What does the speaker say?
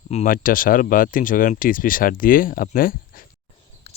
মাইট্টা সার বা 300 গ্রাম টিএসপি সার দিয়ে আপনি।